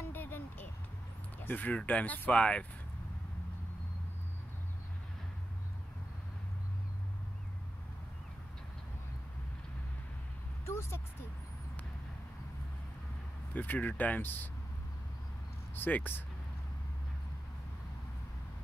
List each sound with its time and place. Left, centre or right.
0.0 s vehicle: left
1.4 s speech: left
10.6 s vehicle: left
13.5 s speech: left
15.7 s speech: left